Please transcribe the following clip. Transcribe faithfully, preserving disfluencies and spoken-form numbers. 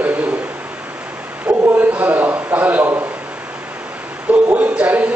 बैठे हुए, वो बोले कहाँ लगाओ, कहाँ लगाओ, तो कोई चैलेंज।